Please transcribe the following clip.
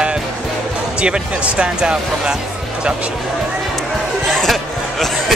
Do you have anything that stands out from that production?